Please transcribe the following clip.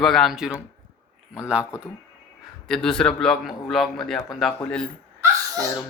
बघा आमची रूम, मला दाखवतो. ते दुसऱ्या ब्लॉगमध्ये आपण दाखवलेले ते रूम.